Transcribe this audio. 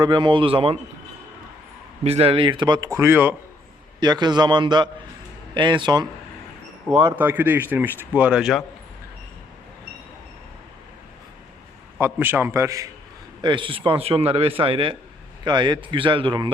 Problem olduğu zaman bizlerle irtibat kuruyor. Yakın zamanda en son Varta akü değiştirmiştik bu araca. 60 amper. Evet, süspansiyonları vesaire gayet güzel durumda.